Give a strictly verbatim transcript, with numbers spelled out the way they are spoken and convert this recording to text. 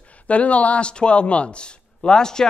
That in the last twelve months, last January,